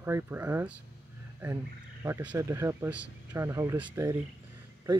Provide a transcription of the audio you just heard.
Pray for us, and like I said, to help us, trying to hold us steady. Please.